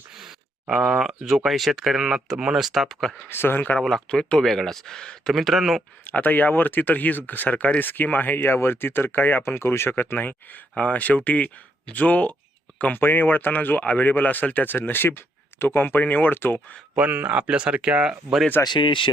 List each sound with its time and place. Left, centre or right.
0.2 s a sound: centre
1.5 s speech: centre
3.2 s speech: left
3.8 s speech: centre
5.3 s speech: centre
6.1 s speech: left
13.0 s speech: left
16.9 s speech: right
18.6 s speech: left